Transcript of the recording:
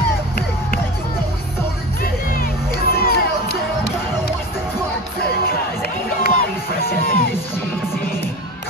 Cause ain't nobody fresher than this GT.